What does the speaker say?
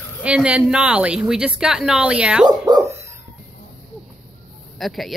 And then Nolly. We just got Nolly out. Okay,